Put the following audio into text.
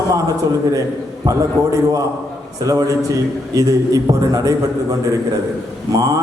சொல்கிறேன், பல கோடி ரூபா செலவழித்து இது இப்போது நடைபெற்று கொண்டிருக்கிறது.